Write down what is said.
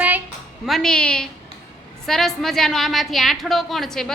મને સરસ મજાનો આમાંથી આઠડો કોણ છે?